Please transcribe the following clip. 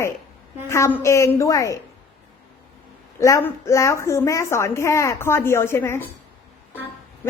ทำเองด้วย แล้วคือแม่สอนแค่ข้อเดียวใช่ไหม ครับ